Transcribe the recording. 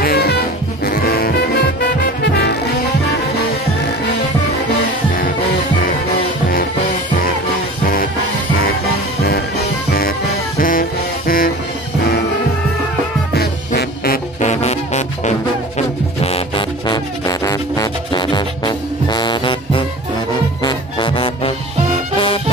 (no speech)